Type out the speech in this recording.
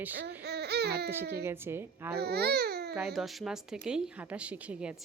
হাঁটতে শিখে গেছে, আর ও প্রায় 10 মাস থেকেই হাঁটা শিখে গেছে।